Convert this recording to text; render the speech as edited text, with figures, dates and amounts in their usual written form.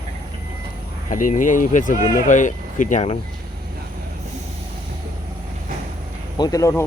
หาดินคือยังอยู่เพชรบูรณ์ไม่ค่อยขึ้นอย่างนั้น คงจะรถ